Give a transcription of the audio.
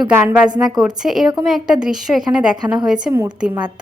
গান বাজনা করছে, এরকমই একটা দৃশ্য এখানে দেখানো হয়েছে মূর্তির মাধ্যমে।